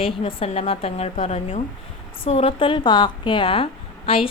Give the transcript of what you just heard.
അലൈഹി വസല്ലമ തങ്ങൾ പറഞ്ഞു, സൂറത്തുൽ വാഖിഅ.